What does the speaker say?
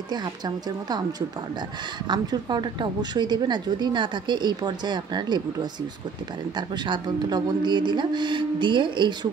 Half চামচের মতো আমচুর powder. আমচুর পাউডারটা অবশ্যই দেবেন, আর যদি না থাকে এই পর্যায়ে আপনারা লেবুর রস ইউজ করতে পারেন। তারপর স্বাদ মতো লবণ দিয়ে দিলাম। দিয়ে এই